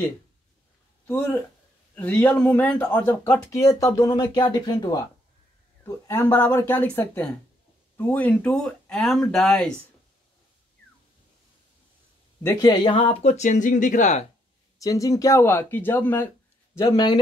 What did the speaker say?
तो real moment और जब कट किए तब दोनों में क्या डिफरेंट हुआ, तो m बराबर क्या लिख सकते हैं, 2 into M dash. देखिए यहाँ आपको चेंजिंग दिख रहा है। चेंजिंग क्या हुआ कि जब मैग्नेट।